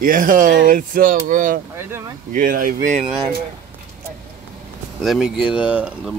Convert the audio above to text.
Yo, what's up, bro? How you doing, man? Good, how you been, man? Let me get the